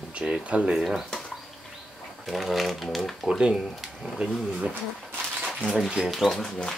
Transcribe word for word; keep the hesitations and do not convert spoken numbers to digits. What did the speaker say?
Chế thắt lệ à, muốn cố định cái gì vậy? Cái chế cho cái gì?